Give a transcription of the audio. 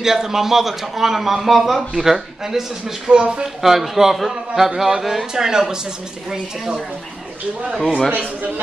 After my mother, to honor my mother. Okay. And this is Miss Crawford. All right, Miss Crawford. Happy holidays. Turnover since Mr. Green took over. Cool, man.